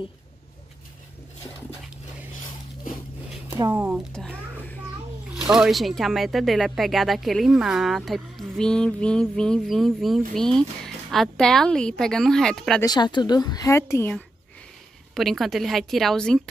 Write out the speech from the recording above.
Pronto. Oi, gente, a meta dele é pegar daquele mato e vir, vir, vir, vir, vir, vir até ali, pegando reto pra deixar tudo retinho. Por enquanto ele vai tirar os entulhos.